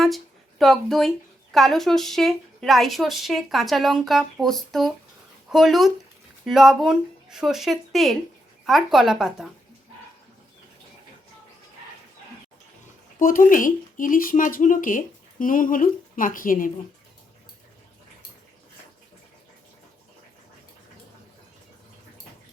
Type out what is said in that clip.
টক দই, কালো সর্ষে, রাই সর্ষে, কাঁচা লঙ্কা, পোস্ত, হলুদ, লবণ, সর্ষের তেল আর কলা পাতা। প্রথমেই ইলিশ মাছগুলোকে নুন হলুদ মাখিয়ে নেব।